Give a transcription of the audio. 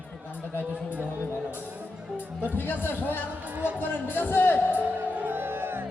গানটা গাইতে সুবিধা হবে, ভালো। তো ঠিক আছে, সবাই আনন্দ উপভোগ করেন, ঠিক আছে?